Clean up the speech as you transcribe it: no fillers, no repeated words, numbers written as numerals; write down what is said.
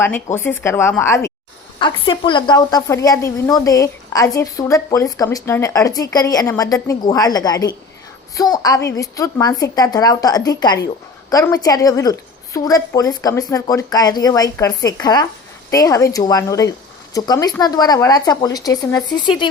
કોશિશ કરવામાં આવી. આક્ષેપો લગાવતા ફરિયાદી વિનોદે આજે સુરત પોલીસ કમિશનરને અરજી કરી અને મદદની ગુહાર લગાડી. શું આવી વિસ્તૃત માનસિકતા ધરાવતા અધિકારીઓ, કર્મચારીઓ વિરુદ્ધ સુરત પોલીસ કમિશનર કોઈ કાર્યવાહી કરશે ખરા, તે હવે જોવાનું રહ્યું. જો કમિશનર દ્વારા વરાછા પોલીસ સ્ટેશનના સીસીટીવી